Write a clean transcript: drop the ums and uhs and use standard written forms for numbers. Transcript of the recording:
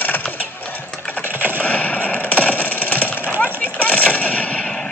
Watch me.